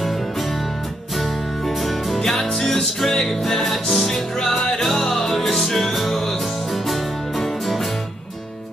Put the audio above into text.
Got to scrape that shit right off your shoes.